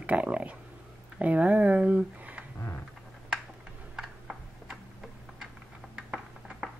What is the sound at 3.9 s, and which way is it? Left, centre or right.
Tick-tock, centre.